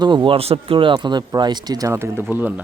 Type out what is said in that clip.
WhatsApp করে আপনাদের প্রাইসটি জানাতে কিন্তু ভুলবেন না।